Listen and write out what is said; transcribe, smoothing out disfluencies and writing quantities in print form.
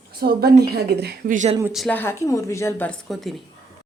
So ಬನ್ನಿ ಹಾಗಿದ್ರೆ whistle ಮುಚ್ಚಳ ಹಾಕಿ 3 ವಿಷಲ್ ಬರ್ಸ್ಕೋತೀನಿ.